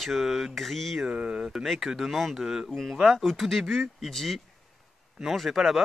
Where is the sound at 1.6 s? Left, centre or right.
Centre.